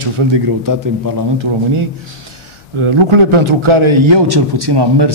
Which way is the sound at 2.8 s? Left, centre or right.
Right.